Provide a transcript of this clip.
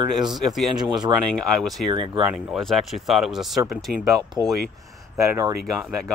Is if the engine was running, I was hearing a grinding noise. I actually thought it was a serpentine belt pulley that had already gone.